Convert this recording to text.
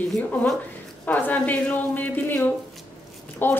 Geliyor ama bazen belli olmayabiliyor.